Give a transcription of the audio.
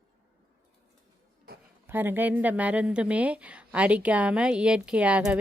பாருங்கள், இந்த மருந்துமே அடிக்காமல் இயற்கையாகவே.